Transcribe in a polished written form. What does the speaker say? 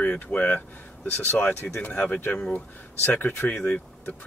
Where the society didn't have a general secretary, the